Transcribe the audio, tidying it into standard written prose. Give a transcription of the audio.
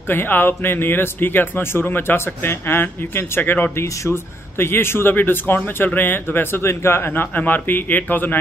कहीं आप अपने nearest Decathlon showroom में जा सकते हैं and you can check it out these shoes. तो ये शूज़ अभी डिस्काउंट में चल रहे हैं। तो वैसे तो इनका MRP 8,900।